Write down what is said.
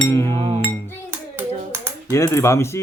그죠? 얘네들이 마음이.